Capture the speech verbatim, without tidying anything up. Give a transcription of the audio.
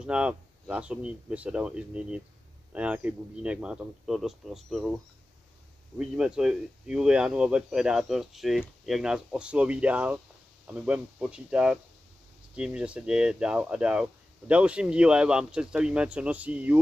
Možná zásobník by se dal i změnit na nějaký bubínek, má tam to dost prostoru. Uvidíme, co Julian Lovec Predátor tři, jak nás osloví dál, a my budeme počítat s tím, že se děje dál a dál. V dalším díle vám představíme, co nosí.